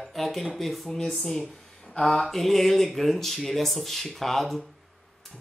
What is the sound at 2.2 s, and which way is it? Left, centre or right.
Speech, centre.